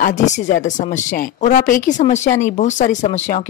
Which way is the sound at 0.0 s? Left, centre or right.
Left.